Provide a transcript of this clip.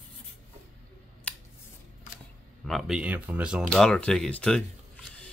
Might be infamous on dollar tickets too.